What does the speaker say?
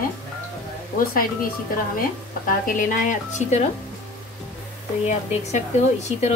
वो साइड भी इसी तरह हमें पका के लेना है अच्छी तरह। तो ये आप देख सकते हो इसी तरह।